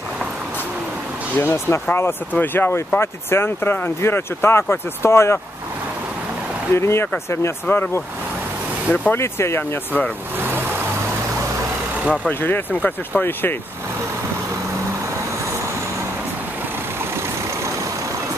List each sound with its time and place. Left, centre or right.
1.3 s speech: left
6.7 s speech: left
9.1 s speech: left
12.3 s speech: left